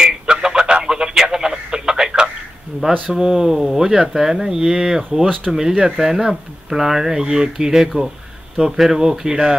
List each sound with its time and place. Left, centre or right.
0.0 s radio: right
3.2 s speech: centre